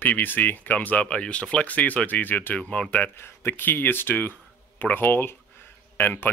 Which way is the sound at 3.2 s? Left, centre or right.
Left.